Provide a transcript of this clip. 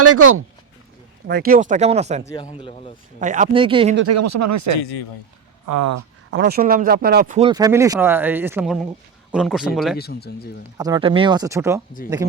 আলাইকুম ভাই, কি অবস্থা, কেমন আছেন? জি আলহামদুলিল্লাহ ভালো আছি। ভাই আপনি কি হিন্দু থেকে মুসলমান হয়েছেন? জি জি ভাই। আমরা শুনলাম যে আপনারা ফুল ফ্যামিলি ইসলাম ধর্ম গ্রহণ করছেন বলে। ঠিকই শুনছেন। জি ভাই। আপনার একটা মেয়েও আছে ছোট, দেখি।